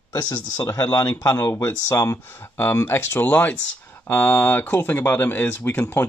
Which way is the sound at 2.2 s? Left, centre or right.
Left.